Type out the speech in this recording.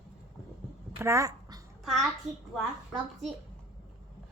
พระ พระอาทิตย์วะรับสิ